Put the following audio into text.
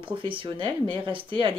Professionnel, mais rester à